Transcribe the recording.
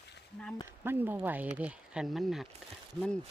น้ำมันบ่ไหวเด้ คันมันหนัก มัน